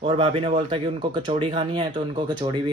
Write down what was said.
और भाभी ने बोलता कि उनको कचौड़ी खानी है तो उनको कचौड़ी भी।